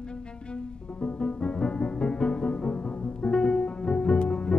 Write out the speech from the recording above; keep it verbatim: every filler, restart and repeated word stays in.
(no speech)